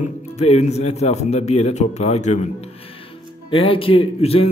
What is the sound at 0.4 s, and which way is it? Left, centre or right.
A man's voice, left.